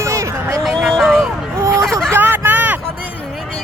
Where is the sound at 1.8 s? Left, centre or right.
Centre.